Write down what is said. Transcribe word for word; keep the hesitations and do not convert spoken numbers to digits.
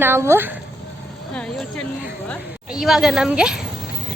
ನಾವು ಇವಾಗ ನಮಗೆ.